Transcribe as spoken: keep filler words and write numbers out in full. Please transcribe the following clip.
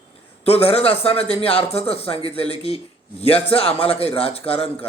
तो धरत असताना त्यांनी अर्थातच सांगितलेले की याचं आम्हाला काही राजकारण.